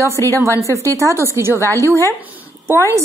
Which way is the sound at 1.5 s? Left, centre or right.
Left.